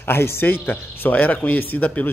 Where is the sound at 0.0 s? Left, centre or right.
Left.